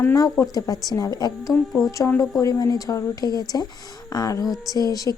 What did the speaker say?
রান্নাও করতে পারছি না, একদম প্রচণ্ড পরিমাণে ঝড় উঠে গেছে। আর হচ্ছে সে।